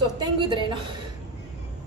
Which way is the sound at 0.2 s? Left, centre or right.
Centre.